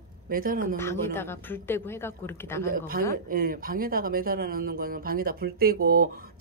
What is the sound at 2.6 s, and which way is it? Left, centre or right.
Speech, right.